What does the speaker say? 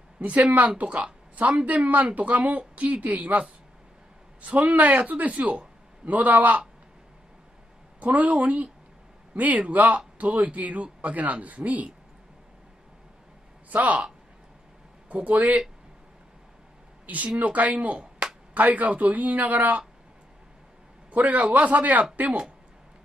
2000万とか3000万とかも聞いています。そんなやつですよ、野田は。このようにメールが届いているわけなんですね。さあ、ここで維新の会も改革と言いながら、これが噂であっても、